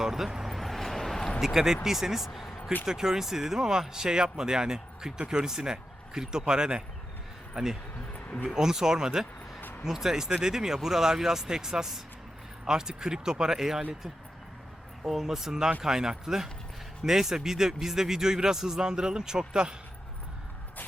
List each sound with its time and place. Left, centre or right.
0.0 s speech: centre
0.4 s vehicle: centre
1.5 s a man's voice: centre; by 6.8 s right
7.5 s speech: centre
8.1 s a sound: left
8.4 s a man's voice: centre
9.6 s vehicle: left
9.8 s a man's voice: centre
15.1 s a man's voice: centre; by 19.7 s right